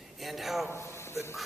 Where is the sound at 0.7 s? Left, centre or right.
Left.